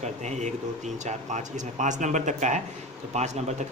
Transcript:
करते हैं 1 2 3 4 5, इसमें 5 नंबर तक का है तो 5 नंबर तक।